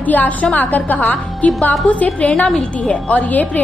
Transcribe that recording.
आश्रम आकर कहा कि बापू से प्रेरणा मिलती है और ये।